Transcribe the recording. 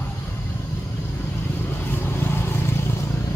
(no speech)